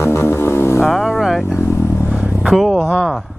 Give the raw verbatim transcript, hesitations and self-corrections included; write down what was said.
All right. Cool, huh?